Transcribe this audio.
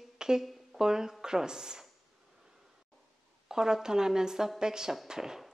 Kick, ball, cross. Quarter turn 하면서 back shuffle.